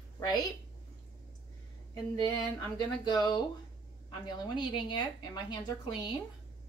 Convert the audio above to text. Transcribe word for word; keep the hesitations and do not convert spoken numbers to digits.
Right? And then I'm gonna go, I'm the only one eating it, and my hands are clean.